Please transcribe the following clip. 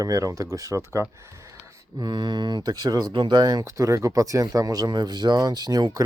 Premierą tego środka. Tak się rozglądałem, którego pacjenta możemy wziąć. Nie